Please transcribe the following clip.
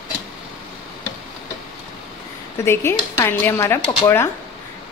तो देखिए फाइनली हमारा पकौड़ा।